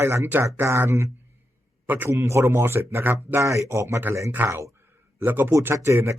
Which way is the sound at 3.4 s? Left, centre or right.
Right.